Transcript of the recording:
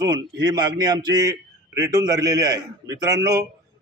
ही मागणी आमची रेटून धरलेली आहे. मित्रांनो.